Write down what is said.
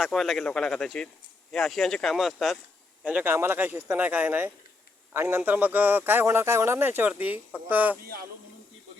दाखवायला लागेल लोकांना कदाचित. हे अशी यांची कामं असतात. यांच्या कामाला काही शिस्त नाही, काय नाही. आणि नंतर मग काय होणार, काय होणार नाही याच्यावरती फक्त. मी आलो म्हणून ती.